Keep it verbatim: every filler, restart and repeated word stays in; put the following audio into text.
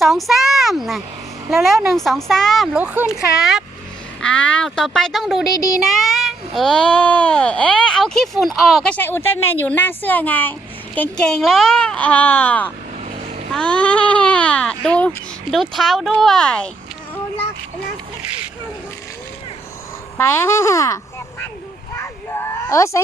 สองสามนะเร็วๆหนึ่งสองสามลุกขึ้นครับ อ้าวต่อไปต้องดูดีๆนะ เออ เออเอาขี้ฝุ่นออกก็ใช้อุลตร้าแมนอยู่หน้าเสื้อไง เก่งๆแล้วอ่า อ่าดูดูเท้าด้วย ไปอ่ะ เออ